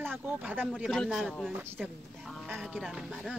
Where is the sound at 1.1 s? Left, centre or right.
Centre.